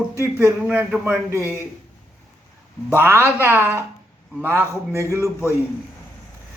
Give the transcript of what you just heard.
పుట్టి పెరిగినటువంటి బాధ మాకు మిగిలిపోయింది.